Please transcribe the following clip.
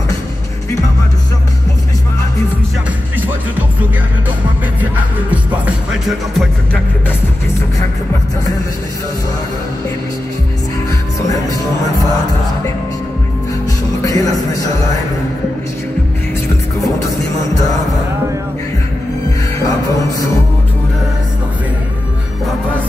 Wie Mama das schafft, ruf nicht mal an, heb's mich ab. Ich wollte doch so gerne noch mal mit dir angeln, du Spaß. Mein Therapeut sagt danke, dass du mich so krank gemacht hast. Nenn mich nicht Versager, so nenn mich nur mein Vater. Schon okay, lass mich alleine. Ich bin's gewohnt, dass niemand da war. Ab und zu tut es noch weh. Papa.